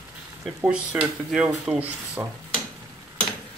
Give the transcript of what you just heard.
И пусть все это дело тушится.